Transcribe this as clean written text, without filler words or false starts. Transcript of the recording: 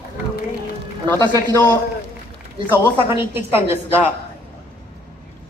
私は昨日、実は大阪に行ってきたんですが、